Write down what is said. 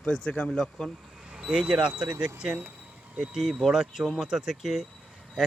Page থেকে আমি লক্ষণ। এই যে রাস্তাটি দেখছেন, এটি বড়া চৌমাথা থেকে 1